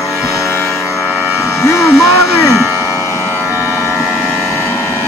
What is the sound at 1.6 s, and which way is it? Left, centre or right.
Speech, left.